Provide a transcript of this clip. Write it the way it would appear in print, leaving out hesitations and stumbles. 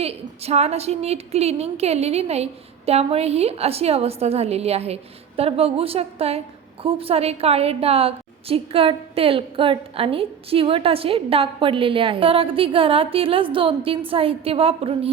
छान अशी नीट क्लिनिंग केलेली नाही, त्यामुळे ही अशी अवस्था झालेली आहे. तर बघू शकताय, खूप सारे काळे डाग, चिकट, तेलकट आणि चिवट असे डाग पडलेले आहेत. तर अगदी घरातीलच 2-3 साहित्य वापरून.